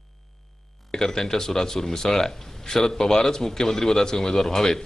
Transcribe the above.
कार्यकर्त्यांच्या सुरात सूर मिसळलाय. शरद पवारच मुख्यमंत्रीपदाचे उमेदवार व्हावेत.